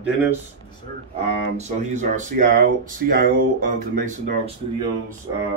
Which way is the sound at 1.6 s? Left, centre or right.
Right.